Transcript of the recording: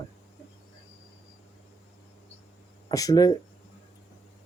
আসলে।